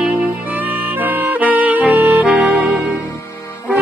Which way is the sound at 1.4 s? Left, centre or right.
Right.